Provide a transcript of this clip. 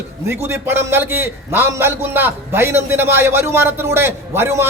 നികുതി പണം നൽകി നാം നൽകുന്ന ദൈനംദിനമായ വരുമാനത്തിലൂടെ.